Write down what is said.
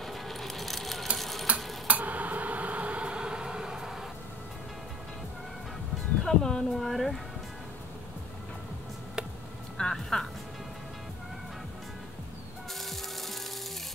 Come on, water. Aha.